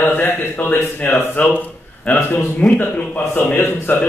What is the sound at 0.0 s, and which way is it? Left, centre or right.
Speech, left.